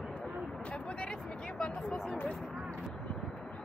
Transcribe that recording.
Που τη ρυθμική πάντα σπάσαμε μέσα.